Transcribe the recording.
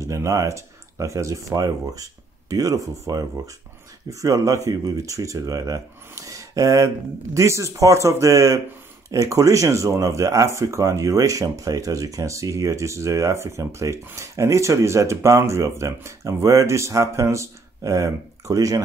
In the night, like as if fireworks. Beautiful fireworks. If you are lucky, you will be treated by that. This is part of the collision zone of the Africa and Eurasian plate. As you can see here, this is the African plate. And Italy is at the boundary of them. And where this happens, collision.